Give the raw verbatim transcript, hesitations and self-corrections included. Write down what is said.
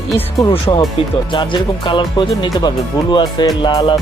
Screw সহ পিতল, যার যেরকম কালার প্রয়োজন নিতে পারবে। ব্লু আছে, লাল।